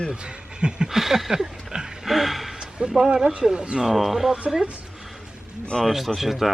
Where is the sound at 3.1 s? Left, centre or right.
Right.